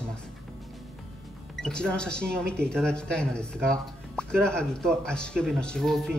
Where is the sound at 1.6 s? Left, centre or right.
Centre.